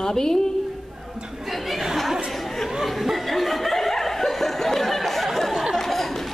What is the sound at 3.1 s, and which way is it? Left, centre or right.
Laughter, centre.